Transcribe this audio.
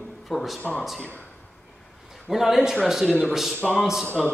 for response here. We're not interested in the response of